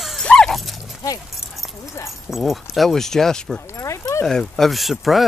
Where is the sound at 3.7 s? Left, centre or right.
Left.